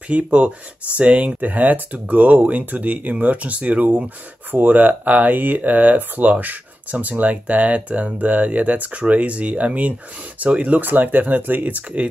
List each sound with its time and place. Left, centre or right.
0.1 s speech: right